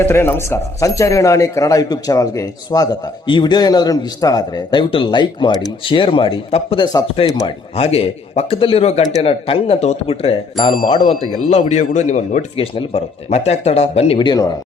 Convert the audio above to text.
ಸ್ನೇಹಿತರೆ ನಮಸ್ಕಾರ, ಸಂಚಾರಿ ನಾಣಿ ಕನ್ನಡ ಯೂಟ್ಯೂಬ್ ಚಾನಲ್ಗೆ ಸ್ವಾಗತ. ಈ ವಿಡಿಯೋ ಏನಾದ್ರೂ ನಿಮ್ಗೆ ಇಷ್ಟ ಆದ್ರೆ ದಯವಿಟ್ಟು ಲೈಕ್ ಮಾಡಿ, ಶೇರ್ ಮಾಡಿ, ತಪ್ಪದೆ ಸಬ್ಸ್ಕ್ರೈಬ್ ಮಾಡಿ. ಹಾಗೆ ಪಕ್ಕದಲ್ಲಿರುವ ಗಂಟೆನ ಟಂಗ್ ಅಂತ ಒತ್ಬಿಟ್ರೆ ನಾನು ಮಾಡುವಂತ ಎಲ್ಲಾ ವಿಡಿಯೋಗಳು ನಿಮ್ಮ ನೋಟಿಫಿಕೇಶನ್ ಅಲ್ಲಿ ಬರುತ್ತೆ. ಮತ್ತೆ ಆಗ್ತಡ ಬನ್ನಿ ವಿಡಿಯೋ ನೋಡೋಣ.